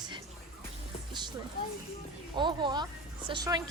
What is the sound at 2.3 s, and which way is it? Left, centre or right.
Speech, centre.